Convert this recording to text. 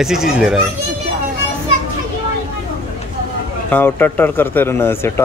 ऐसी चीज़ ले रहा है। हाँ, वो टर टर करते रहना ऐसे।